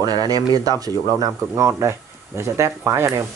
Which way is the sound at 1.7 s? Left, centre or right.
Right.